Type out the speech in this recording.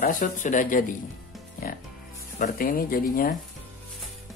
Parasut sudah jadi ya. Seperti ini jadinya.